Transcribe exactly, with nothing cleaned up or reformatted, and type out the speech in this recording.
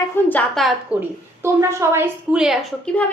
এখন যাতায়াত করি, তোমরা সবাই স্কুলে আসো, কিভাবে?